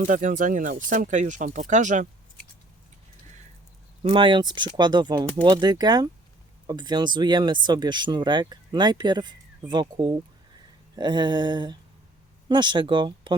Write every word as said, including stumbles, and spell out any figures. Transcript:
Wiązanie na ósemkę, już Wam pokażę. Mając przykładową łodygę, obwiązujemy sobie sznurek najpierw wokół e, naszego.